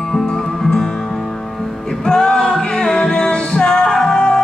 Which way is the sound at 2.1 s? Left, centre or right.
Centre.